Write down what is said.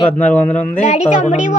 1400 ఉంది. 11.